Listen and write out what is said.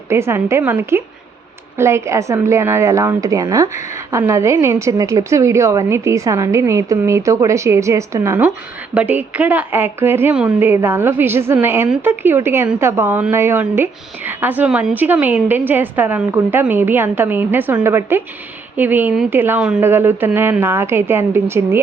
చెప్పేసి అంటే మనకి లైక్ అసెంబ్లీ అనేది ఎలా ఉంటుంది అన్నదే నేను చిన్న క్లిప్స్ వీడియో అవన్నీ తీసానండి, మీతో కూడా షేర్ చేస్తున్నాను. బట్ ఇక్కడ అక్వేరియం ఉంది, దానిలో ఫిషెస్ ఉన్నాయి, ఎంత క్యూట్గా ఎంత బాగున్నాయో అండి. అసలు మంచిగా మెయింటైన్ చేస్తారనుకుంటా, మేబీ అంత మెయింటెనెన్స్ ఉండబట్టి ఇవి ఇంత ఇలా ఉండగలుగుతున్నాయని నాకైతే అనిపించింది.